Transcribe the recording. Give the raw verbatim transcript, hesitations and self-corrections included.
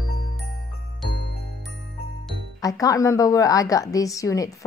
I can't remember where I got this unit from.